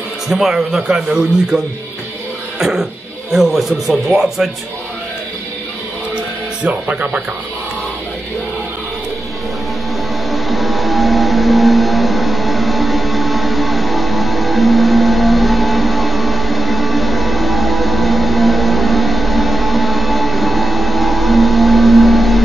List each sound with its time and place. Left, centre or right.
0.3 s speech: centre
2.6 s speech: centre
6.6 s speech: right
10.3 s music: centre